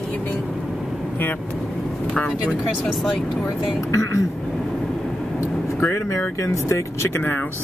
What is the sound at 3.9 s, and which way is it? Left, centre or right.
Speech, left.